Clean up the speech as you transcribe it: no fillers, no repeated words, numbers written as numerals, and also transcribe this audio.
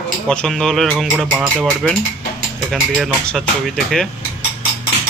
পছন্দ হলে এরকম করে বানাতে পারবেন এখান থেকে নকশার ছবি দেখে।